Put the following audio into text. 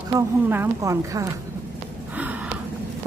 เข้าห้องน้ำก่อนค่ะ